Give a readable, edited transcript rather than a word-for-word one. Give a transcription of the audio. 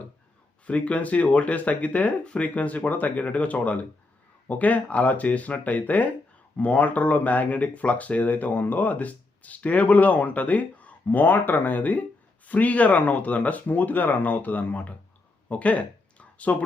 Frequency voltage తగ్గితే frequency కూడా తగ్గేటట్టుగా చూడాలి. ఓకే, అలా చేసినట్టయితే మోటార్లో మ్యాగ్నెటిక్ ఫ్లక్స్ ఏదైతే ఉందో అది స్టేబుల్గా ఉంటుంది. మోటార్ అనేది ఫ్రీగా రన్ అవుతుంది అంట, స్మూత్గా రన్ అవుతుంది అనమాట. ఓకే, సో ఇప్పుడు.